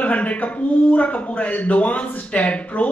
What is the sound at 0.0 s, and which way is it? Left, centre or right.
A man's voice, left.